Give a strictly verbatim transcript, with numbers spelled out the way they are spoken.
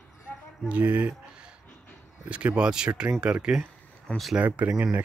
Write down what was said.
ये इसके बाद शटरिंग करके हम स्लैब करेंगे नेक्स्ट।